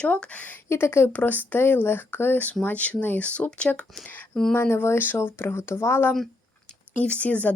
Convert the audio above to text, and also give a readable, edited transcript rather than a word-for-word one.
І такий простий, легкий, смачний супчик в мене вийшов, приготувала. І всі